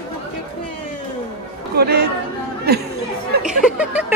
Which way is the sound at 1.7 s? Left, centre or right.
Right.